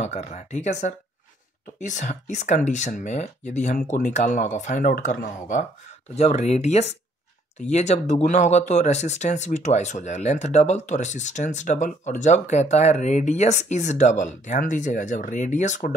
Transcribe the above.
कर रहा है, ठीक है सर। तो इस कंडीशन में यदि हमको निकालना होगा, फाइंड आउट करना होगा, तो जब रेडियस, तो ये जब दुगुना होगा तो रेसिस्टेंस भी ट्वाइस हो जाएगा, लेंथ डबल तो रेसिस्टेंस डबल। और जब कहता है radius is double, ध्यान दीजिएगा, जब रेडियस को